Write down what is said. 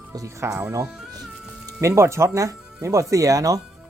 ตัวสีขาวเนาะ เมนบอร์ดช็อตนะ เมนบอร์ดเสียเนาะ